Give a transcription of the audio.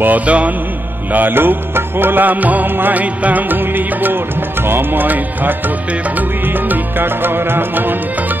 বদন লালুক খোলা মমাই তামুলিবোৰ সময় থাকোতে ধুই নিকা কৰা মন।